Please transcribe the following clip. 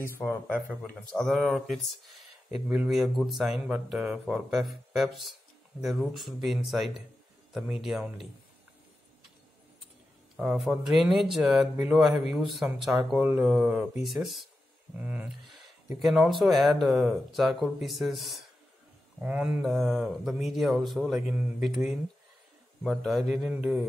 For Paphiopedilums. Other orchids, it will be a good sign, but for Paphs, the root should be inside the media only. For drainage, below I have used some charcoal pieces. You can also add charcoal pieces on the media also, like in between, but I didn't do.